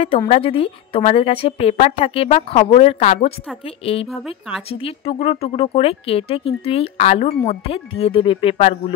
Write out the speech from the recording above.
তোমরা যদি তোমাদের কাছে পেপার থাকে বা খবরের কাগজ থাকে, এইভাবে কাঁচি দিয়ে টুকরো টুকরো করে কেটে কিন্তু এই আলুর মধ্যে দিয়ে দেবে পেপারগুলো।